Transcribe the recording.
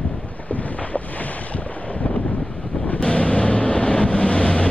(no speech)